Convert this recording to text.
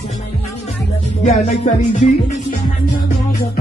Yeah, nice and easy.